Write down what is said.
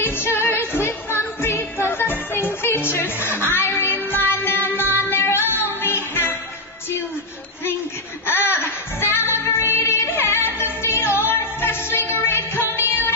Creatures with unprepossessing features. I remind them on their own behalf to think of celebrated heads of state or especially great community.